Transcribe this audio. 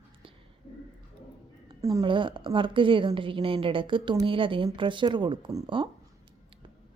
നമ്മൾ വർക്ക് ചെയ്തുകൊണ്ടിരിക്കുന്നതിന്റെ ഇടയ്ക്ക് തുണിയിലധികം പ്രഷർ കൊടുക്കുമ്പോൾ.